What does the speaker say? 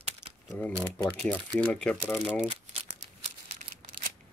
Tá vendo? Uma plaquinha fina que é para não.